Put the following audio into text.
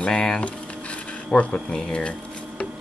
Man. Work with me here.